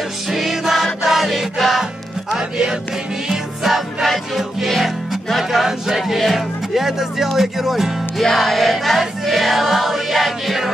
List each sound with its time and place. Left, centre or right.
0.3 s music: centre
2.3 s music: centre
3.3 s music: centre
4.7 s speech: centre
8.2 s music: centre